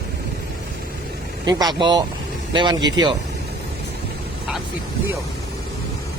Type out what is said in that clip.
วิ่งปากบ่อในวันกี่เที่ยว 30 เที่ยว